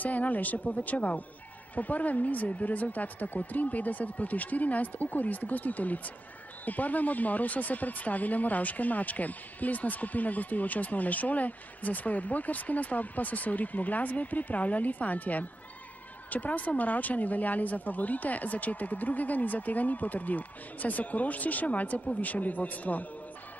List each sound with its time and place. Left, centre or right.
0.0 s speech: left